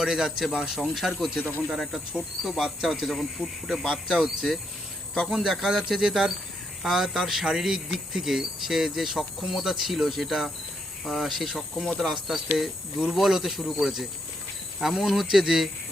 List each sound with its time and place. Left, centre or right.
0.0 s speech: centre
1.4 s speech: left
1.7 s speech: centre
4.1 s speech: centre